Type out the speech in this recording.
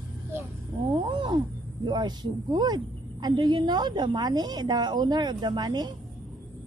Yes. Oh, you are so good. And do you know the money, the owner of the money?